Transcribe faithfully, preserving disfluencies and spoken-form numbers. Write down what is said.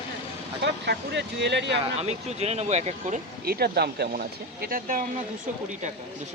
সব ঠাকুরের জুয়েলারি। আমি একটু জেনে নেবো এক এক করে। এটার দাম কেমন আছে? এটার দাম আপনার দুশো কুড়ি টাকা। দুশো।